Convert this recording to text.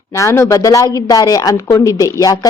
ನಾನು ಬದಲಾಗಿದ್ದಾರೆ ಅಂದ್ಕೊಂಡಿದ್ದೆ. ಯಾಕಂದ್ರೆ.